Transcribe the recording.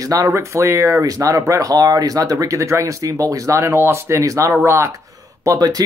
He's not a Ric Flair. He's not a Bret Hart. He's not the Ricky the Dragon Steamboat. He's not an Austin. He's not a Rock. But Batista.